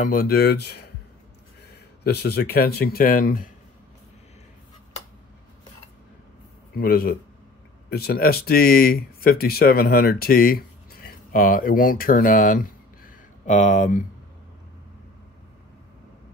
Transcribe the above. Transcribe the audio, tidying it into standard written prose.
Rambling Dudes. This is a Kensington, what is it? It's an SD5700T. It won't turn on.